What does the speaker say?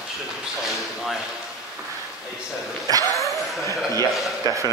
Should have sold my A7. Yeah, definitely.